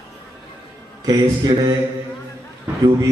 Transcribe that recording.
KSTയുടെ.